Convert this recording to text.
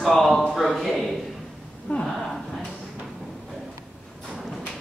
Called Brocade. Ah, nice.